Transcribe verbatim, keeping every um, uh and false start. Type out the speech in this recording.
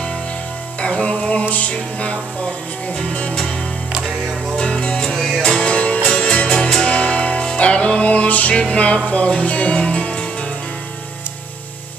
I don't wanna shoot my father's gun. I don't wanna shoot my father's gun.